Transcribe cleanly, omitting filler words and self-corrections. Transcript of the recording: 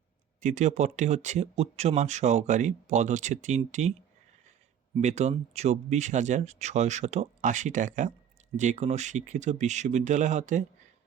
তৃতীয় পদটি হচ্ছে উচ্চমান সহকারী, পদ হচ্ছে 3টি, বেতন 24,680 টাকা। যে কোনো স্বীকৃত বিশ্ববিদ্যালয় হতে।